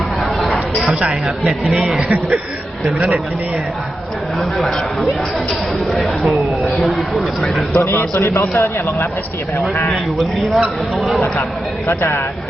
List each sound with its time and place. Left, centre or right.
2.0 s speech: right
5.9 s a man's voice: centre
8.1 s a man's voice: left
9.9 s a man's voice: centre
11.9 s speech: left